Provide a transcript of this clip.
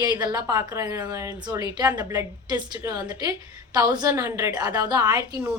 இதெல்லாம் பார்க்குறாங்கன்னு சொல்லிட்டு அந்த பிளட் டெஸ்ட்டுக்கு வந்துட்டு 1100, அதாவது 1100.